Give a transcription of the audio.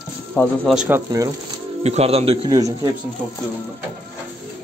Fazla talaş katmıyorum. Yukarıdan dökülüyor çünkü hepsini topluyorum ben.